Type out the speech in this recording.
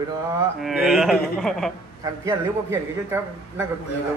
เนาะ เออ คันเพี้ยนหรือบ่เพี้ยนก็อยู่กับนักดนตรีแล้ว